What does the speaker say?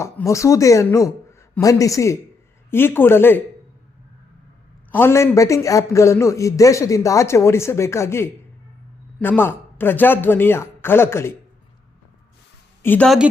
ಮಸೂದೆಯನ್ನು ಮಂಡಿಸಿ ಈ ಕೂಡಲೇ ಆನ್ಲೈನ್ ಬೆಟ್ಟಿಂಗ್ ಆ್ಯಪ್ಗಳನ್ನು ಈ ದೇಶದಿಂದ ಆಚೆ ಓಡಿಸಬೇಕಾಗಿ ನಮ್ಮ ಪ್ರಜಾಧ್ವನಿಯ ಕಳಕಳಿ. ಇದಾಗಿತ್ತು.